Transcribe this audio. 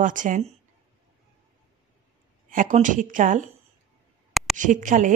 আছেন। এখন শীতকাল, শীতকালে।